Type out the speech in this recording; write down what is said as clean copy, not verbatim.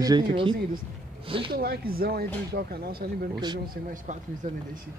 Jeito aqui. Meus lindos, deixa um likezão aí pra ajudar o canal. Só lembrando que hoje vão ser mais 4 vídeos além desse.